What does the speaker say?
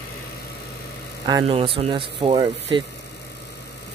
Ah, no, son las 4:50.